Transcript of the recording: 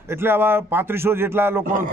એટલે આવા 3500 જેટલા લોકો.